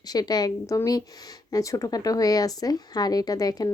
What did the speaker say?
সেটা একদমই ছোটোখাটো হয়ে আছে। আর এটা দেখেন।